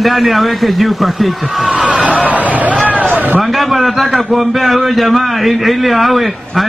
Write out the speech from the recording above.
Ndani aweke juu kwa kichwa. Wangapi wanataka kuombea huyo jamaa ili awe?